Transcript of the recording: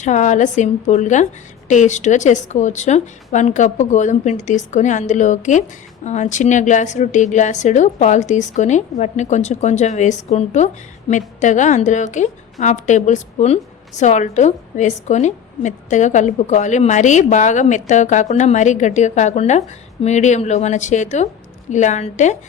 చాలా సింపుల్గా టేస్ట్గా చేసుకోవచ్చు. 1 కప్పు గోధుమ పిండి తీసుకొని అందులోకి చిన్న గ్లాసుడు టీ గ్లాసుడు పాలు తీసుకొని వాటిని కొంచెం కొంచెం వేసుకుంటూ మెత్తగా అందులోకి half table spoon salt వేసుకొని మెత్తగా కలుపుకోవాలి. మరీ బాగా మెత్తగా కాకుండా మరీ గట్టిగా కాకుండా మీడియంలో మన చేతు ఇలా అంటే.